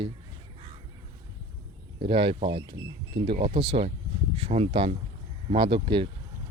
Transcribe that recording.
রেহাই পাওয়ার জন্য। কিন্তু অথচ সন্তান মাদকের।